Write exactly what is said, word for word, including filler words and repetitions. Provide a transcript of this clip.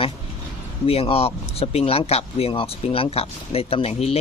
เหวี่ยงออกสปริงล้างกลับเหวี่ยงออกสปริงล้างกลับในตำแหน่งที่